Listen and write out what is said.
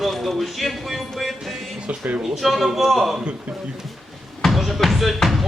Знову жінкою бити. Сашка його Нічого нового. Може, хоч сьогодні.